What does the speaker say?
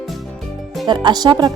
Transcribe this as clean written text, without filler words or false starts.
तर अशा प्रकारे.